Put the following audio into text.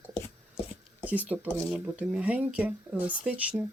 Тісто повинно бути м'ягеньке, еластичне.